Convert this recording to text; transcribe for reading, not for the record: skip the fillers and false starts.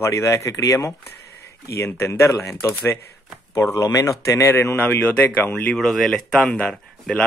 Variedades que criemos y entenderlas. Entonces, por lo menos tener en una biblioteca un libro del estándar de la